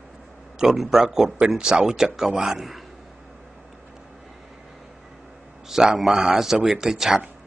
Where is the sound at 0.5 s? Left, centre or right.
Centre.